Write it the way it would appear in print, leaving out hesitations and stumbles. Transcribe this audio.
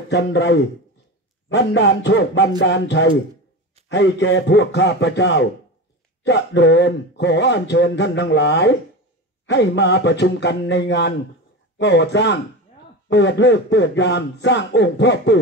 จันไร บันดาลโชคบันดาลชัย ให้แก่พวกข้าพเจ้า เจริญขออัญเชิญท่านทั้งหลาย ให้มาประชุมกันในงาน ก่อสร้าง เปิดเลิกเปิดยามสร้างองค์พ่อปู่